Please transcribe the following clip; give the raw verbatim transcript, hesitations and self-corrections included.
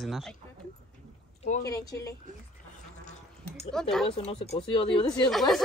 Cocinar. ¿Quieren chile? Este hueso no se coció, digo, decía el hueso.